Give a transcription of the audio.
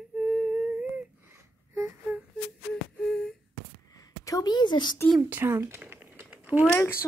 Toby is a steam tramp who works.